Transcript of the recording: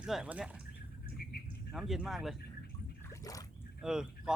ด้วยวันเนี้ย น้ำเย็นมากเลย เออเกาะ